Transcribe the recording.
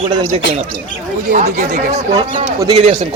দেখলেন আপনি? ওই যে ওদিকে দেখে আসছি। ওদিকে দিয়ে আসছেন।